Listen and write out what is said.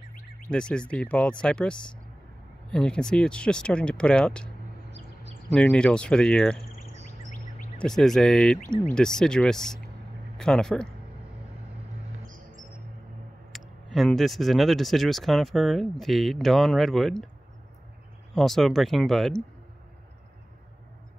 This is the bald cypress, and you can see it's just starting to put out new needles for the year. This is a deciduous conifer. And this is another deciduous conifer, the dawn redwood, also breaking bud.